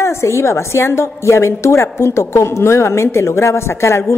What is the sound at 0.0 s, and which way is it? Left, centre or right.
A woman's voice, left.